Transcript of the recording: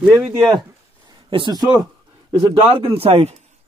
Maybe there it's a dark inside.